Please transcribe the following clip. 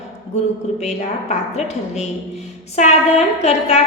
गुरुकृपेला पात्र ठरले. साधन करता.